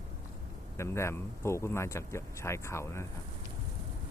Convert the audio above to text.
แหลมๆโผล่ขึ้นมาจากชายเขานะครับ